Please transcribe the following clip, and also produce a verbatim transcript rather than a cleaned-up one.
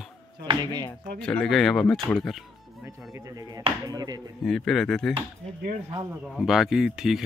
चले गए हैं, चले गए हैं अब हमें छोड़कर, हमें छोड़ के चले गए हैं, पहले यहीं रहते थे, यहीं पे रहते थे। एक डेढ़ साल लगा, बाकी ठीक है।